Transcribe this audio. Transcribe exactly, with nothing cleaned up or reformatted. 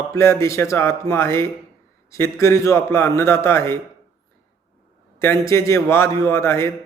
आपल्या देशाचा आत्मा आहे, शेतकरी जो आपला अन्नदाता आहे, त्यांचे जे वादविवाद आहेत.